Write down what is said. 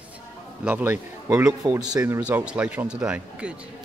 Lovely. Well, we look forward to seeing the results later on today. Good.